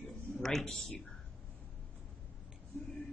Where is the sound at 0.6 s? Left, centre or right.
Left.